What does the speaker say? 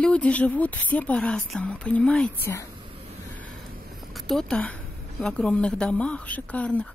Люди живут все по-разному, понимаете? Кто-то в огромных домах шикарных.